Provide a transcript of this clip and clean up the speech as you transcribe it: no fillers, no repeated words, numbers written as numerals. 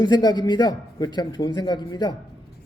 생각입니다. 그거 참 좋은 생각입니다.